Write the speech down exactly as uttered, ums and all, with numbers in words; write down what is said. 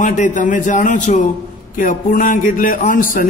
માટે તમે જાણો છો કે અપૂર્ણાંક એટલે અંશ.